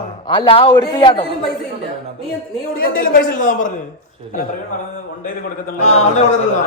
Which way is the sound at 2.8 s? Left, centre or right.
Left.